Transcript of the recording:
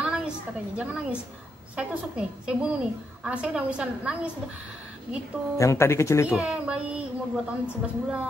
Jangan nangis katanya, jangan nangis. Saya tusuk nih, saya bunuh nih. Anak saya udah bisa nangis udah gitu. Yang tadi kecil itu? Iya, bayi umur 2 tahun 11 bulan.